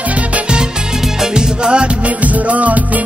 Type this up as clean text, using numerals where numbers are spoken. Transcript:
Abrid ɣak di ɣezran.